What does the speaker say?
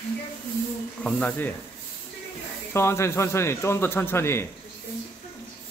겁나지? 천천히 천천히 좀 더 천천히.